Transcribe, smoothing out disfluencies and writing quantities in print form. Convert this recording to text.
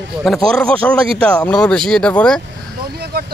মানে পরের ফসলটা কিতা আপনারা বেশি এটার পরে?